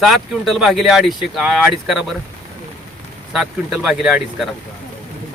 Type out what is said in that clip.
7 quintal भागिले 250, अडीच करा बरं. 7 क्विंटल भागिले अडीच करा.